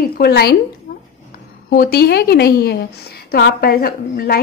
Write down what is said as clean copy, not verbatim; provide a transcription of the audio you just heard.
Equal line होती है कि नहीं है। तो आप लाइन।